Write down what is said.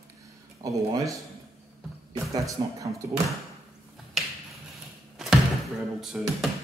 Otherwise, if that's not comfortable, you're able to